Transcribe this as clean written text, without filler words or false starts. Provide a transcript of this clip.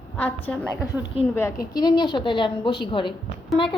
আচ্ছা, মেকা স্যুট কিনবে আগে, কিনে নিয়ে আসো তাহলে, আমি বসি ঘরে। মেকা।